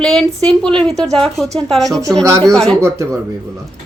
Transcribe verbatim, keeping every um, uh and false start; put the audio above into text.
Plane সিম্পলের ভিতর যারা খুঁজছেন তারা কিন্তু এটা নিতে সবসময় রাবিও শো পারেন। করতে পারবে এগুলো।